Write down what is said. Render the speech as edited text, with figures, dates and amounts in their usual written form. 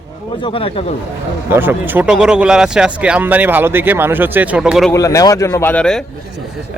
দর্শক, ছোট গরুগুলার আছে আজকে আমদানি ভালো দেখে মানুষ হচ্ছে ছোট গরুগুলা নেওয়ার জন্য বাজারে।